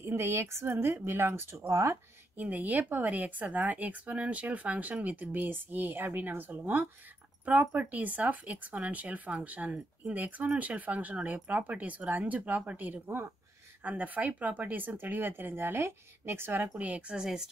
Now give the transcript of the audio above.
இந்த எக்ஸ் வந்து belongs to R. இந்த ஏ பவர் எக்ஸை தான் exponential function with base a அப்படின்னு நம்ம சொல்லுவோம். Properties of exponential function. இந்த எக்ஸ்பொனன்ஷியல் ஃபங்க்ஷனுடைய ப்ராப்பர்ட்டிஸ் ஒரு அஞ்சு ப்ராப்பர்ட்டி இருக்கும். அந்த ஃபைவ் ப்ராப்பர்ட்டிஸும் தெளிவாக தெரிஞ்சாலே நெக்ஸ்ட் வரக்கூடிய எக்ஸசைஸ்.